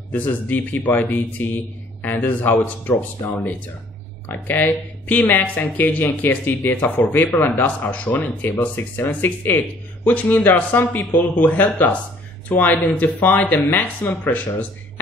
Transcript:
This is dP by dt, and this is how it drops down later. Okay, Pmax and Kg and Ksd data for vapor and dust are shown in table 6768, which means there are some people who helped us to identify the maximum pressures.